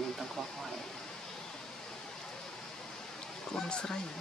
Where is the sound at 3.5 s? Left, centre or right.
Centre.